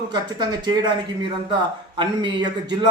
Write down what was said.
ఖచ్చితంగా చేయడానికి మీరంతా అన్ని మీ యొక్క జిల్లా.